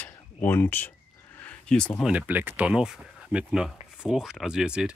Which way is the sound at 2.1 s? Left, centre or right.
Centre.